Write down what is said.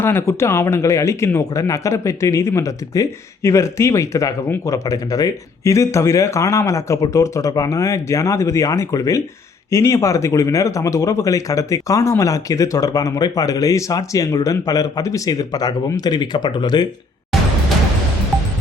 குற்ற ஆவணங்களை அளிக்கும் நோக்குடன் அக்கரைப்பற்று நீதிமன்றத்திற்கு இவர் தீ வைத்ததாகவும் கூறப்படுகின்றது. இது தவிர காணாமலாக்கப்பட்டோர் தொடர்பான ஜனாதிபதி ஆணைக்குழுவில் இனிய பாரதி குழுவினர் தமது உறவுகளை கடத்தி காணாமலாக்கியது தொடர்பான முறைப்பாடுகளை சாட்சியங்களுடன் பலர் பதிவு செய்திருப்பதாகவும் தெரிவிக்கப்பட்டுள்ளது.